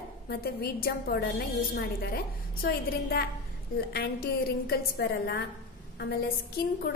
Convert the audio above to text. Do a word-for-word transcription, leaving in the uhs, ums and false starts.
ಮತ್ತು wheat germ ಪೌಡರ್ನ use ಮಾಡಿದ್ದಾರೆ. ಸೊ ಇದರಿಂದ ಆ್ಯಂಟಿ ರಿಂಕಲ್ಸ್ ಬರಲ್ಲ, ಆಮೇಲೆ ಸ್ಕಿನ್ ಕೂಡ.